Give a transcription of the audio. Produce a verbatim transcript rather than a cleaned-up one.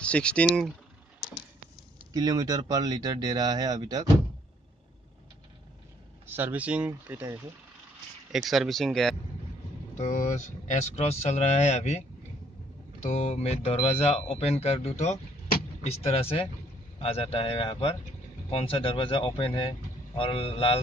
Sixteen kilometre पर litre दे रहा है अभी तक। सर्विसिंग कितना है, एक सर्विसिंग गया। तो एस क्रॉस चल रहा है अभी। तो मैं दरवाज़ा ओपन कर दूँ तो इस तरह से आ जाता है। यहाँ पर कौन सा दरवाज़ा ओपन है और लाल।